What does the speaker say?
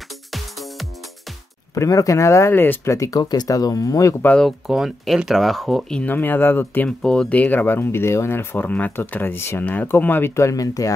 Primero que nada, les platico que he estado muy ocupado con el trabajo y no me ha dado tiempo de grabar un video en el formato tradicional como habitualmente.